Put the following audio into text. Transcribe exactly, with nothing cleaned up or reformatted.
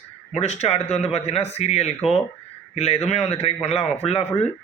முடிச்சுட்டு அடுத்து வந்து பார்த்தீங்கன்னா சீரியலுக்கோ இல்லை எதுவுமே வந்து ட்ரை பண்ணல. அவங்க ஃபுல்லாக ஃபுல்.